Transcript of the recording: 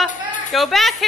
Go back,